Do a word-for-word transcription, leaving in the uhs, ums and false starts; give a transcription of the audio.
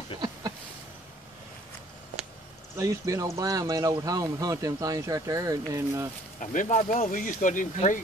There used to be an old blind man over at home and hunt them things right there, and, and uh, I remember my brother, we used to go to them creek.